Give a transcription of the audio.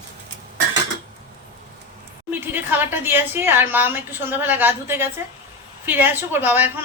মিঠিকে খাবারটা দিয়ে আসি, আর মা একটু সন্ধ্যাবেলা গা ধুতে গেছে, ফিরে আসুক। ওর বাবা এখন।